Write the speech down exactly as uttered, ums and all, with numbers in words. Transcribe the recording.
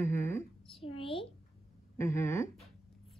Mm-hmm. Three. Mm-hmm.